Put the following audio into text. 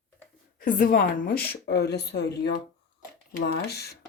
Hızı varmış. Öyle söylüyorlar.